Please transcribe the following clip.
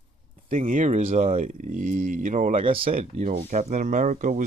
The thing here is, you know, like I said, you know, Captain America was